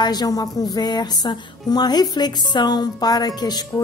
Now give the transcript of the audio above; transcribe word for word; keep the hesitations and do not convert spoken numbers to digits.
Haja uma conversa, uma reflexão para que as coisas